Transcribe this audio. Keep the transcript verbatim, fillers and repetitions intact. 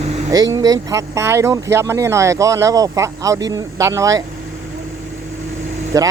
เองเองผลักปลายนู้นขยับมานี่หน่อยก่อนแล้วก็ฟะเอาดินดันไว้ จะได้